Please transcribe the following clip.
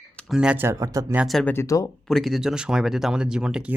Nature, অর্থাৎ nature ব্যতীত, প্রকৃতির জন্য সময় ব্যতীত আমাদের জীবনটা কী?